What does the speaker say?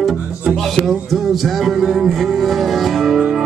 Something's happening here.